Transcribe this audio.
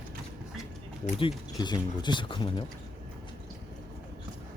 어디 계시는 거지? 잠깐만요.